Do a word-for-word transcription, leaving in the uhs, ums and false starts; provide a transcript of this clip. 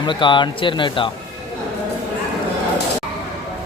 നമ്മൾ കാണിച്ചു തരുന്നത് കേട്ടോ.